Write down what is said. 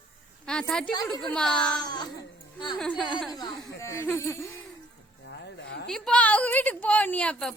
தட்டி கொடுக்குமா? இப்போ அவங்க வீட்டுக்கு போ நீ அப்ப.